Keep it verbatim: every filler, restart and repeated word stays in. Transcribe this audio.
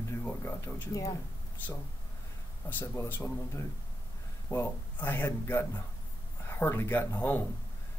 Do what God told you to Yeah. do. So I said, well, that's what I'm gonna do. Well, I hadn't gotten, hardly gotten home.